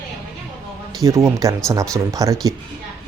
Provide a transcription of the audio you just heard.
ที่ร่วมกันสนับสนุนภารกิจ